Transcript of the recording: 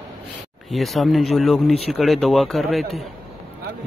ये सामने जो लोग नीचे खड़े दुआ कर रहे थे।